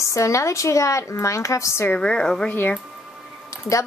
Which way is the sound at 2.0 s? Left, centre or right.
Centre.